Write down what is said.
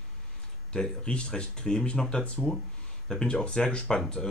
Der riecht recht cremig noch dazu. Da bin ich auch sehr gespannt.